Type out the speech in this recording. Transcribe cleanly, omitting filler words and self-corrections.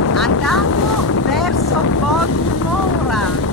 Andammo verso Bodumora.